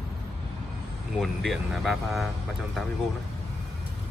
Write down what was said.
Nguồn điện là 3 pha 380V đấy.